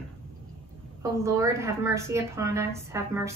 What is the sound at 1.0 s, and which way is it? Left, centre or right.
A woman's voice, centre.